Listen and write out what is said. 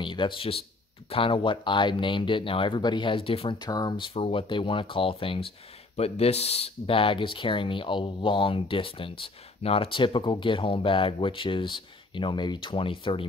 That's just kind of what I named it. Now, everybody has different terms for what they want to call things, but this bag is carrying me a long distance, not a typical get home bag, which is, you know, maybe 20, 30.